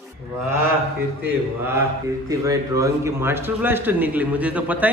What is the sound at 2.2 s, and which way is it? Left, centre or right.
A man's voice, centre.